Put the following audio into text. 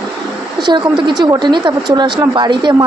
তো সেরকম তো কিছু ঘটেনি। তারপর চলে আসলাম বাড়িতে। মা।